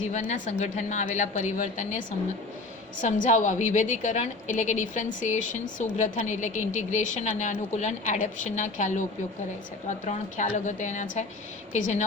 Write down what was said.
જીવનના સંગઠનમાં આવેલા પરિવર્તનને સમજાવવા વિભેદીકરણ એટલે કે ડિફરન્સિએશન, સુગ્રથન એટલે કે ઇન્ટિગ્રેશન અને અનુકૂલન એડેપ્શનના ખ્યાલનો ઉપયોગ કરે છે. તો આ ત્રણ ખ્યાલ અગત્યના છે કે જે.